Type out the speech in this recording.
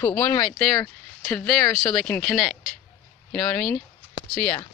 Put one right there to there so they can connect. You know what I mean? So yeah.